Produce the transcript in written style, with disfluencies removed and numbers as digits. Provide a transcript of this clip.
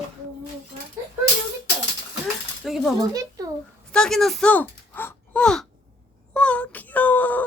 여기 있다. 여기 봐봐. 여기 또. 싹이 났어. 와, 와, 귀여워.